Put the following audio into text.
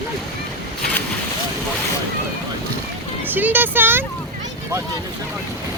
Şimdi de sen. Bak Enes'e bak.